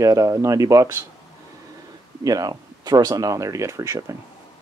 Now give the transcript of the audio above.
At 90 bucks, you know, throw something on there to get free shipping.